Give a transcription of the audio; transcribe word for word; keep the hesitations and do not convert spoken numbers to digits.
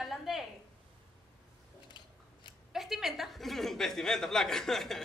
Hablan de vestimenta. Vestimenta, flaca.